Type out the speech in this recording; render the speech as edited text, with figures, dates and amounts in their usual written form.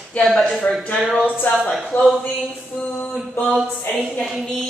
You have a budget for general stuff like clothing, food, books, anything that you need.